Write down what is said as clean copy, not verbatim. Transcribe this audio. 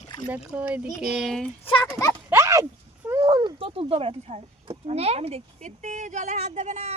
দেখো এদিকে। ফুল তো তুলতে হবে না, তুই ছাড়। আমি দেখছি। পেতে জলে হাত দেবে না।